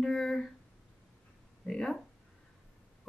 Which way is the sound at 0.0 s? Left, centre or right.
Centre.